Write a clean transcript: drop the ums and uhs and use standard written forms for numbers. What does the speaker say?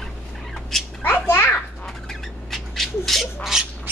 What's that?